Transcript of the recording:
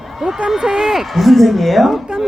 꽃감색. 무슨 색이에요?